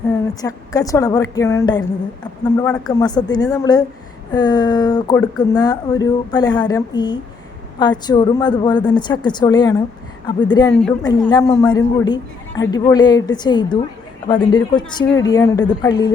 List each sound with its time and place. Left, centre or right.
0.1 s a woman's voice: centre
10.7 s a woman's voice: centre